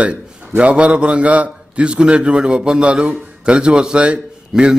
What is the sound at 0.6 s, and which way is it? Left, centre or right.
A man's voice, right.